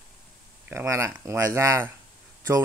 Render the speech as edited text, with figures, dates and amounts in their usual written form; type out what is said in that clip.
Các bạn ạ, ngoài ra trâu.